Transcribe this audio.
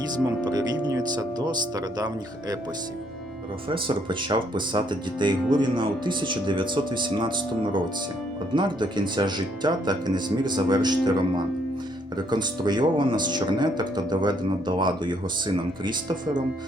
Прирівнюється до стародавніх епосів. Професор почав писати «Дітей Гуріна» у 1918 році, однак до кінця життя так і не зміг завершити роман. Реконструйована з чорнеток та доведена до ладу його сином Крістофером,